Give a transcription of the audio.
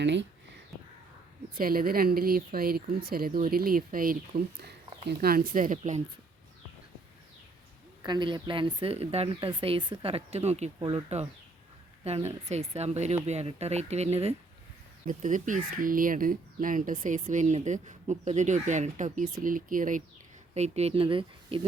ചിലത് രണ്ട് ലീഫായിരിക്കും, ചിലത് ഒരു ലീഫായിരിക്കും. ഞാൻ കാണിച്ചു തരാം പ്ലാന്റ്സ്. കണ്ടില്ലേ പ്ലാന്റ്സ്? ഇതാണ് കേട്ടോ സൈസ്. കറക്റ്റ് നോക്കിക്കോളൂ കേട്ടോ. ഇതാണ് സൈസ്. 50 രൂപയാണ് കേട്ടോ റേറ്റ് വരുന്നത്. അടുത്തത് പീസ് ലില്ലിയാണ്. ഇതാണ് കേട്ടോ സൈസ് വരുന്നത്. 30 രൂപയാണ് കേട്ടോ പീസ് ലില്ലിക്ക് റേറ്റ് വരുന്നത്. ഇത്.